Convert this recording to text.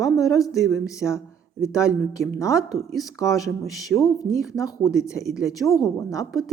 Вами роздивимося вітальну кімнату і скажемо, що в ній знаходиться і для чого вона потрібна.